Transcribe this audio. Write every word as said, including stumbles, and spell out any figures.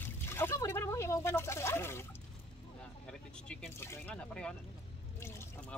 Aw kamo di ba namuhi mo manok sa ato? Oo. Mga heritage chicken po kaya nga na pareho na nila. Ang mga.